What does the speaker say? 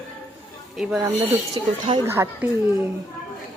এবার আমরা ঢুকছি কোথায়? ঘাটে।